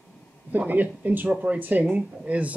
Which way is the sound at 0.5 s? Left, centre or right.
Right.